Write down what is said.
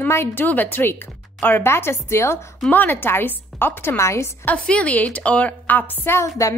might do the trick. Or better still, monetize, optimize, affiliate or upsell the